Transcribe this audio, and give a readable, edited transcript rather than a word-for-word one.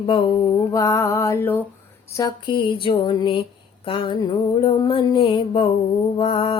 બહુ વાલો, સખી જોને કાનુડો મને બહુ.